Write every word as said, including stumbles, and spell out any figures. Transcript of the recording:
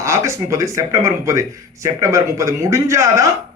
August முப்பது, September முப்பது. September முப்பது முடிஞ்சாதான்.